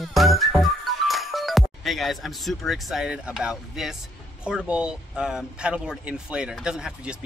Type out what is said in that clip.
Hey guys, I'm super excited about this portable paddleboard inflator. It doesn't have to just be